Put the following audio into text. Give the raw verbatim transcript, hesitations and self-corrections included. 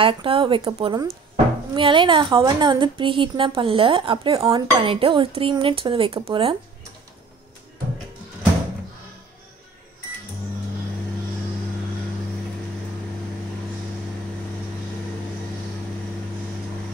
டேரெக்டாக வைக்க போகிறோம். உண்மையாலே நான் ஹவனை வந்து ப்ரீ ஹீட்னா பண்ணல, அப்படியே ஆன் பண்ணிவிட்டு ஒரு த்ரீ மினிட்ஸ் வந்து வைக்க போகிறேன்.